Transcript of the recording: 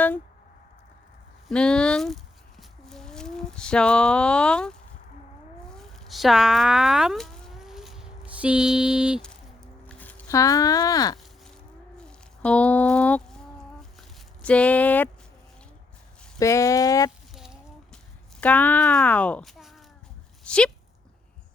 ง หนึ่ง สอง สาม สี่ ห้า หก เจ็ด แปด เก้า 10.